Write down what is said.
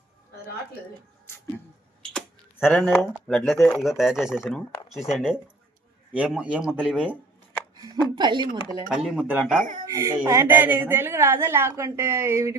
అది రావట్లేదు. సరే అండి, లడ్లు అయితే ఇగో తయారు చేసేసాను, చూసేయండి. ఏ ముద్దలు ఇవి? పల్లి ముద్దలే. పల్లి ముద్దలంట. అంటే అంటే నీకు తెలుగు రాదా లేకుంటే వీటి?